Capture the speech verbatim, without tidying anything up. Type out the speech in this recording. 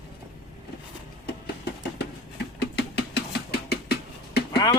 มา